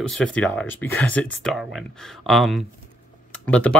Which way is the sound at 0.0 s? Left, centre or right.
Centre.